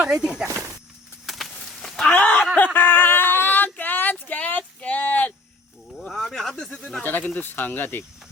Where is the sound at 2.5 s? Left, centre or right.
Left.